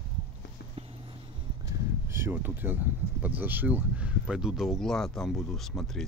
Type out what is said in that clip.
Все, тут я подзашил. Пойду до угла, там буду смотреть.